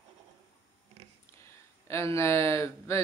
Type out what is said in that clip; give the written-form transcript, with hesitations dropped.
En